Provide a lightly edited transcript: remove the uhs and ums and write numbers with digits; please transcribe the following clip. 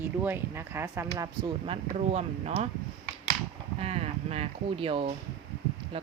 ด้วยนะคะสำหรับสูตรมัดรวมเนาะ มาคู่เดียว แล้ว